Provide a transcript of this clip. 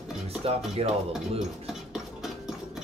We stop and get all the loot.